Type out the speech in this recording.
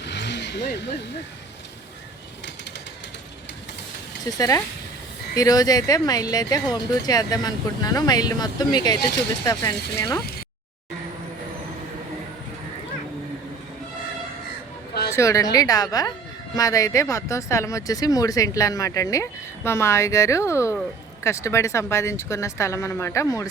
చూసారా, ఈరోజు అయితే మా ఇల్లు అయితే హోమ్ టూర్ చేద్దాం అనుకుంటున్నాను. మా ఇల్లు మొత్తం మీకైతే చూపిస్తా ఫ్రెండ్స్ నేను. చూడండి డాబా మాదైతే మొత్తం స్థలం వచ్చేసి 3 సెంట్లు అనమాట అండి. మా మావయ్య గారు కష్టపడి సంపాదించుకున్న స్థలం అనమాట. 3.